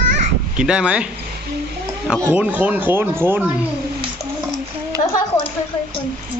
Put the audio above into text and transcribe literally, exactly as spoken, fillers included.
กินได้ไหม เอาคนคนคนคน ค่อยๆคนค่อยๆคน